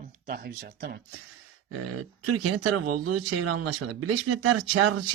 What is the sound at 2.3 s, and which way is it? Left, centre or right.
Speech, right.